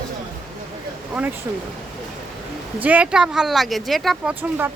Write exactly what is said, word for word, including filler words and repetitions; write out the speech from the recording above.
অনেক সুন্দর। যেটা ভাল লাগে, যেটা পছন্দ।